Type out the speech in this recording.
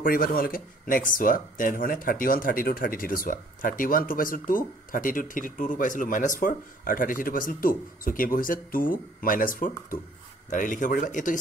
পাৰিবা তোমালোকে। নেক্সট চোৱা, তেনেধৰণে 31, 32, 33টো চোৱা। 31টো পাইছিলোঁ 2, 32 32টো পাইছিলোঁ -4 আৰু 33টো পাইছিলোঁ 2। চ' কি বহিছে? 2 -4 2। ডাইৰেক্ট লিখিব পাৰিবা এইটো।